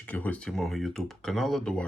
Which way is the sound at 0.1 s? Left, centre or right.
Centre.